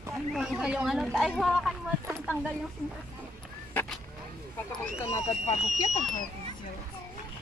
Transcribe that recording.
Yung ano, ay hawakan mo at tanggal yung sintas. Потому что надо два букета сделать.